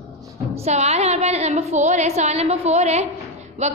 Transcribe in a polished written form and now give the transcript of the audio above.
सवाल हमारे पास नंबर 4 है। सवाल नंबर 4 है।